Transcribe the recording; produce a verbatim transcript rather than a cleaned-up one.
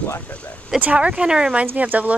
The tower kind of reminds me of double oh.